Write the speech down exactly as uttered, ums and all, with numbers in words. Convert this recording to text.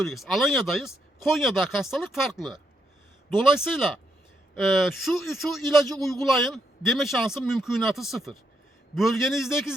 Bölgesi. Alanya'dayız. Konya'daki hastalık farklı. Dolayısıyla e, şu şu ilacı uygulayın deme şansı mümkünatı sıfır. Bölgenizdeki